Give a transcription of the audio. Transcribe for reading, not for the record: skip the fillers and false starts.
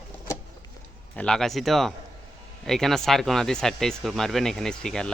লাগাইছি তো, এইখানে চার কোনা দিয়ে চারটে স্ক্রু মারবেন, এখানে স্পিকার।